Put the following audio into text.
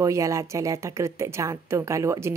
Goyang lah jale atah kretek jantung kalu hok jenih.